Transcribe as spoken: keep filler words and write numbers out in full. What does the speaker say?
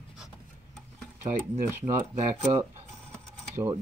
Tighten this nut back up so it